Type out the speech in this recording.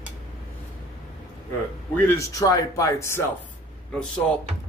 All right, we're gonna just try it by itself. No salt.